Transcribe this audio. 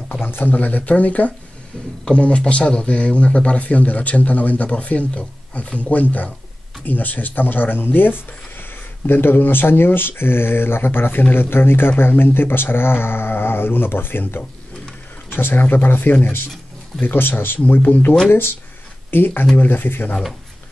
Avanzando la electrónica, como hemos pasado de una reparación del 80-90% al 50% y nos estamos ahora en un 10%, dentro de unos años la reparación electrónica realmente pasará al 1%. O sea, serán reparaciones de cosas muy puntuales y a nivel de aficionado.